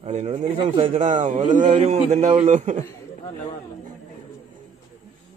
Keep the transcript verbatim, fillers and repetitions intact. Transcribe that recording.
അളിയനോട് എന്തെങ്കിലും സംസാരിച്ചടാ, അപ്പോഴല്ലേ ഒരു ഇതുണ്ടാവുള്ളൂ.